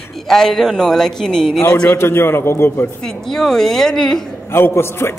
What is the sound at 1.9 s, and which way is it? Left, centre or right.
A man's voice, left.